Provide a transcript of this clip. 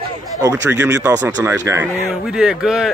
Ogletree, give me your thoughts on tonight's game. I mean, we did good.